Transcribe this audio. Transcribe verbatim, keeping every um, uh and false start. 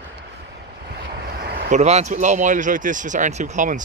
But Avants with low mileage like this just aren't too common.